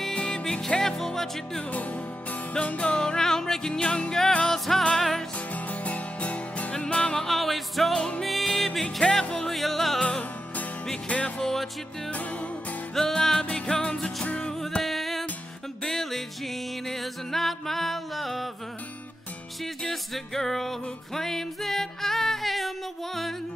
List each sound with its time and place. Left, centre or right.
0.1 s music: centre
1.7 s music: left
3.0 s music: centre
5.5 s music: left
7.2 s music: centre
9.5 s music: centre
10.0 s music: left
11.3 s music: centre
12.1 s music: left
12.9 s music: centre
14.2 s music: left
14.8 s music: centre
19.6 s music: centre